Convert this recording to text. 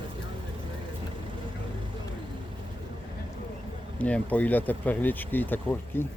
Nie wiem, po ile te perliczki i te kurki.